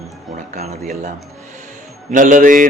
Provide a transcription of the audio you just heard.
உனக்கானது எல்லாம் நல்லதே.